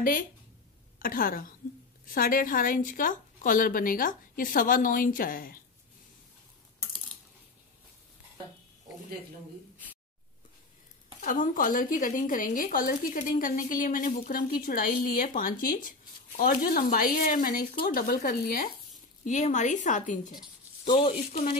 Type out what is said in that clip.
18.5 inch का collar बनेगा। ये 9.25 इंच आया है। वो भी देख लूंगी। अब हम कॉलर की कटिंग करेंगे। कॉलर की कटिंग करने के लिए मैंने बुकरम की चौड़ाई ली है 5 इंच और जो लंबाई है मैंने इसको डबल कर लिया है, ये हमारी 7 इंच है। तो इसको मैंने